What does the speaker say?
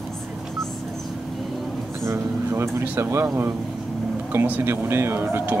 Donc, j'aurais voulu savoir comment s'est déroulé le tournoi.